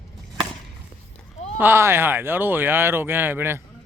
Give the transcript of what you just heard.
હાય હાય, દડો યાર ક્યાં ભણે.